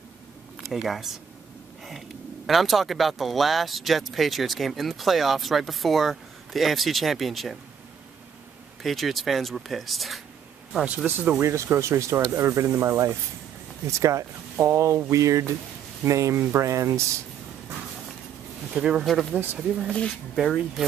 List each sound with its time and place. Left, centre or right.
0.7 s speech: centre
8.8 s speech: centre
11.1 s speech: right
11.4 s speech: right
18.7 s speech: centre
19.9 s speech: centre
20.3 s speech: centre